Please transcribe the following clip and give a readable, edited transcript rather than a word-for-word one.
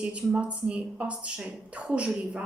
Mocniej, ostrzej, tchórzliwa.